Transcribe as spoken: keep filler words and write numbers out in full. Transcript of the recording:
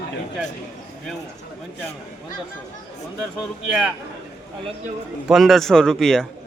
પંચ્યાસી, નેવું, પંચાણું, પંદરસો, પંદરસો રૂપિયા. પંદરસો રૂપિયા.